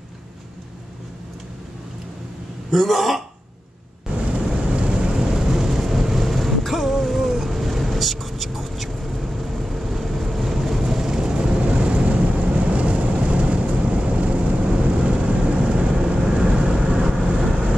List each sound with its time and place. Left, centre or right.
2.7 s speech: centre
4.3 s vehicle: right